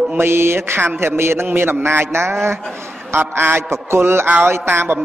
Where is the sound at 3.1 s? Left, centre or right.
Right.